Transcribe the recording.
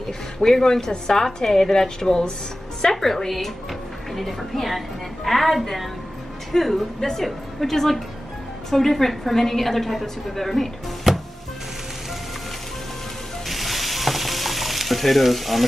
We are going to saute the vegetables separately in a different pan and then add them to the soup, which is so different from any other type of soup I've ever made. Potatoes on the